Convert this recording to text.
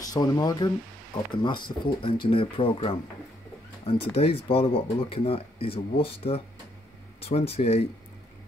Tony Morgan of the Masterful Engineer Program, and today's boiler what we're looking at is a Worcester 28.